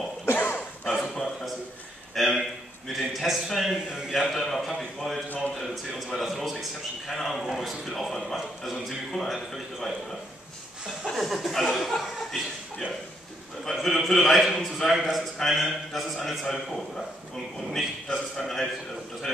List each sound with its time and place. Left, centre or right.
0.2 s throat clearing: left
0.9 s a sound: centre
4.1 s a man's voice: centre
5.6 s a man's voice: centre
11.1 s speech: centre
13.7 s a man's voice: centre